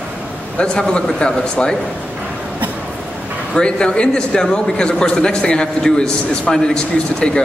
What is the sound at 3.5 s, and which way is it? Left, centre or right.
A man's voice, centre.